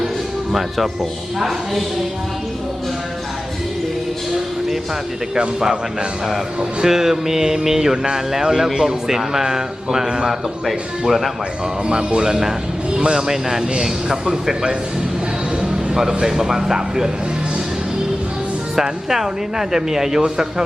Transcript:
มาจ้อโป ครับในครับที่ลงมาถ่ายที่เลย อันนี้ภาพจิตรกรรมฝาผนัง ของ คือมีอยู่นานแล้วแล้วกรมศิลป์มา กรมศิลป์มาตกแต่งบูรณะใหม่ อ๋อมาบูรณะ เมื่อไม่นานนี่เอง ครับเพิ่งเสร็จไปมาตกแต่งประมาณ3 เดือน ศาลเจ้านี้น่าจะมีอายุสักเท่า